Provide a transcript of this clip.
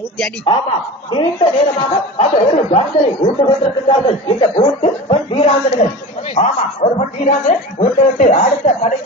ஆமா, நீண்ட நேரமாக அந்த ஒரு பந்தலை உண்டு கொண்டிருக்கின்றார்கள் இந்த மூன்று பெண் வீராங்கனைகள். ஆமா, ஒரு பெண் வீராங்கனை உண்டு விட்டு அடுத்த கடை.